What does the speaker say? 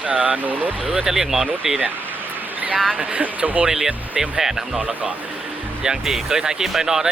หนูนุชหรือว่าจะเรียกหมอนุชดีเนี่ย ยัง ชมพู่ในเรียนเตรียมแพทย์นะครับเนาะแล้วก็ อย่างที่เคยถ่ายคลิปไปเนาะ